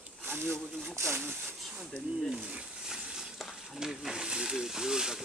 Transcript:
아니하고 좀 했다면 치면 되는데 아니하고.